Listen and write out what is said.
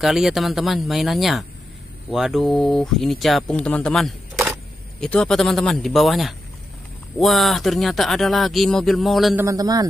Kali ya teman-teman mainannya. Waduh, ini capung teman-teman. Itu apa teman-teman di bawahnya? Wah, ternyata ada lagi mobil molen teman-teman.